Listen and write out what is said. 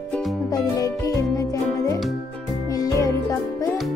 നമുക്കതിലേക്ക് 250 മില്ലി ഒരു കപ്പ്.